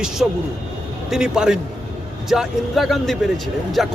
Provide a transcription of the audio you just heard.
বিশ্বগুরু, তিনি পারেননি। যা ইন্দিরা গান্ধী পেরেছিলেন, যা।